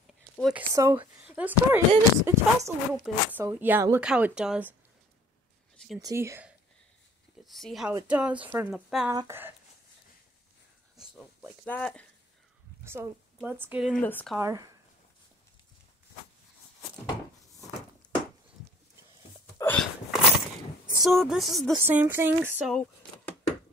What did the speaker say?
Look, so this car, it's fast a little bit, so yeah, look how it does. As you can see how it does from the back. So like that. So let's get in this car. So this is the same thing, so.